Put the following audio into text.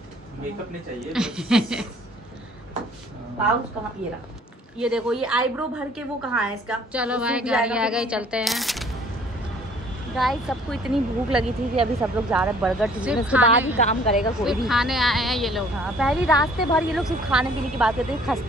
Makeup नहीं चाहिए। Pouch कहाँ? ये रहा। ये देखो, ये आईब्रो भर के वो कहाँ है इसका? चलो भाई गाड़ी आ गई, चलते हैं। गाइस सबको इतनी भूख लगी थी कि अभी सब लोग जा रहे हैं बर्गर ढूंढने, उसके बाद ही काम करेगा कोई भी। खाने आए हैं ये लोग। हाँ, पहली रास्ते भर ये लोग सिर्फ खाने पीने की बात करते हैं।